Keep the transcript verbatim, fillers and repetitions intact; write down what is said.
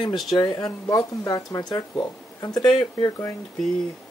Name is Jay, and welcome back to my tech vlog. And today we are going to be